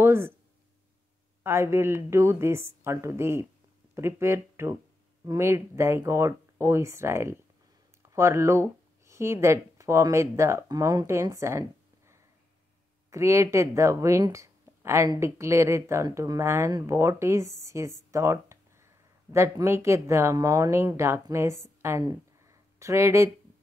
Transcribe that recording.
I will do this unto thee. Prepare to meet thy God, O Israel. For lo, he that formeth the mountains and createth the wind, and declareth unto man what is his thought, that maketh the morning darkness and treadeth.